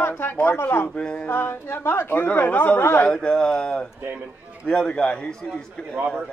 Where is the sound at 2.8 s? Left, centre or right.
Left.